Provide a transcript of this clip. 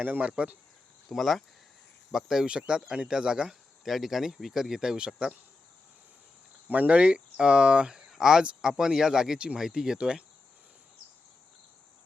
चॅनलमार्फत तुम्हाला बघता येऊ शकतात आणि त्या जागा त्या ठिकाणी विकत घेता येऊ शकतात. मंडळी, आज आपण या जागेची माहिती घेतो आहे.